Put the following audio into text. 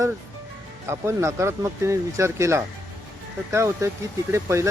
आपण नकारात्मकतेने विचार केला तर काय होतं की तिकडे पहिलं.